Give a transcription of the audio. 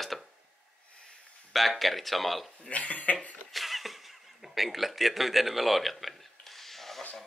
Tästä bäkkärit samalla. En kyllä tiedä, miten ne melodiat menee. Aivan sama.